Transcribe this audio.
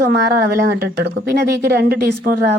സുമാർ അളവിൽ അങ്ങോട്ട് ഇട്ടെടുക്കും. പിന്നെ അതിലേക്ക് 2 ടീസ്പൂൺ റവ.